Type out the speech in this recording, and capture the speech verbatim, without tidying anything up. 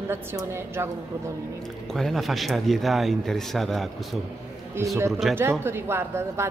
Fondazione Giacomo Brodolini. Qual è la fascia di età interessata a questo, questo Il progetto? progetto riguarda, va